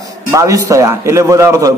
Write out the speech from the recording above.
22 થયા, એટલે વધારો થયો.